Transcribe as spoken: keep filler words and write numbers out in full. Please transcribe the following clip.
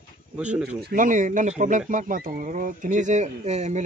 Bosuno chung Nani nani problem mak ma tong ro tini je M L A.